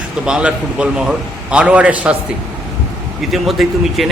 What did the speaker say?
তো বাংলার ফুটবল মহল আনোয়ারের শাস্তি ইতিমধ্যেই তুমি চেনে।